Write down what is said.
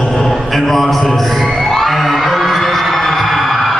And Roxas and Organization 13.